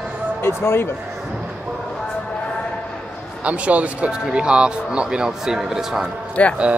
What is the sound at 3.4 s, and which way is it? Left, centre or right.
Speech, right.